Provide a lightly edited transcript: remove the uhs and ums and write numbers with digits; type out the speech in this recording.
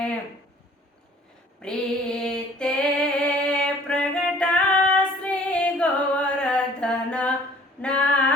પ્રીતે પ્રગટા Shri Govardhan.